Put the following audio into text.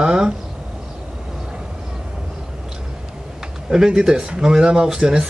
El 23, no me da más opciones.